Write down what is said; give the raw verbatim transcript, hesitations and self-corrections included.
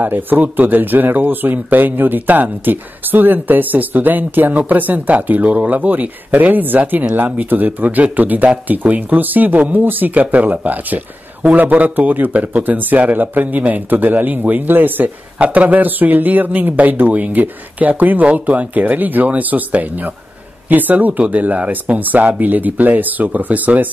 Frutto del generoso impegno di tanti, studentesse e studenti hanno presentato i loro lavori realizzati nell'ambito del progetto didattico inclusivo Musica per la Pace, un laboratorio per potenziare l'apprendimento della lingua inglese attraverso il Learning by Doing, che ha coinvolto anche religione e sostegno. Il saluto della responsabile di plesso, professoressa.